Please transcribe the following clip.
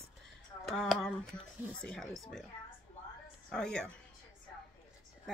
Let me see how this smells. Oh yeah.